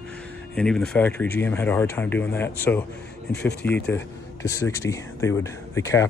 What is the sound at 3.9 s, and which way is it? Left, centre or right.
Speech, centre.